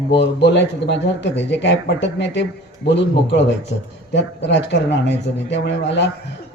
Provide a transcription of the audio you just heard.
बोलायचं ते माझ्या हरकत आहे. जे काय पटत नाही ते बोलून मोकळं व्हायचं, त्यात राजकारण आणायचं नाही. त्यामुळे मला.